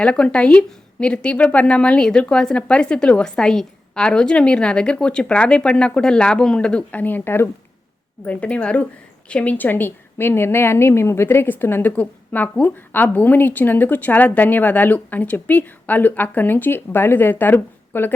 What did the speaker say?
నెలకొంటాయి. మీరు తీవ్ర పరిణామాల్ని ఎదుర్కోవాల్సిన పరిస్థితులు వస్తాయి. ఆ రోజున మీరు నా దగ్గరకు వచ్చి ప్రాధేయపడినా కూడా లాభం ఉండదు అని అంటారు. వెంటనే వారు, క్షమించండి, మీ నిర్ణయాన్ని మేము వ్యతిరేకిస్తున్నందుకు, మాకు ఆ భూమిని ఇచ్చినందుకు చాలా ధన్యవాదాలు అని చెప్పి వాళ్ళు అక్కడి నుంచి బయలుదేరుతారు.